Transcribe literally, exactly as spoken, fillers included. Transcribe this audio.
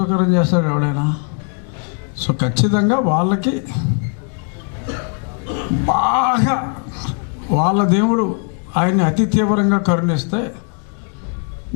ప్రకారం చేస్తాడు ఎవడైనా? సో ఖచ్చితంగా వాళ్ళకి బాగా వాళ్ళ దేవుడు ఆయన్ని అతి తీవ్రంగా కరుణిస్తే.